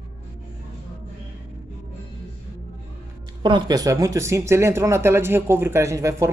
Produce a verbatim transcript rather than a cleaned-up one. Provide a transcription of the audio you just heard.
Pronto, pessoal, é muito simples. Ele entrou na tela de recovery, cara, a gente vai formar.